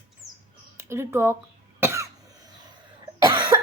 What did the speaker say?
একটু টক।